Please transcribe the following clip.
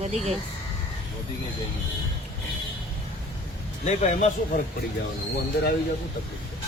વધી ગઈ. વધી ગઈ 2 મિનિટ. નહીં, પણ એમાં શું ફરક પડી જવાનો? હું અંદર આવી જાઉં, શું તકલીફ છે?